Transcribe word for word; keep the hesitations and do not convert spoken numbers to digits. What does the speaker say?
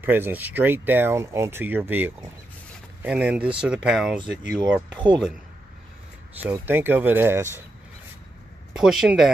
Pressing straight down onto your vehicle. And then these are the pounds that you are pulling. So think of it as pushing down.